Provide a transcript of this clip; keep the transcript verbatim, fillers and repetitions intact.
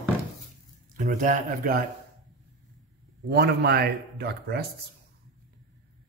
And with that, I've got one of my duck breasts.